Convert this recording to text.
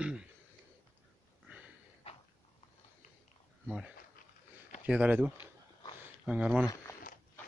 Vale. ¿Quieres darle tú? Venga, hermano.